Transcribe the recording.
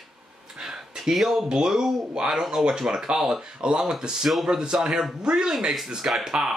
Teal, blue, I don't know what you want to call it, along with the silver that's on here, really makes this guy pop.